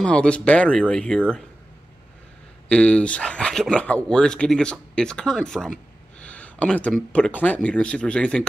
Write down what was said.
Somehow this battery right here is, I don't know where it's getting its current from. I'm gonna have to put a clamp meter and see if there's anything.